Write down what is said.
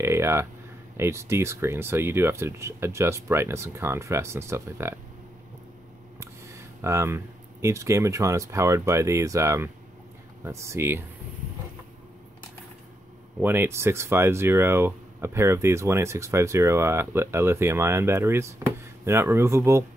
a HD screen, so you do have to adjust brightness and contrast and stuff like that. Each Gameetron is powered by these, let's see, 18650, a pair of these 18650 lithium-ion batteries. They're not removable.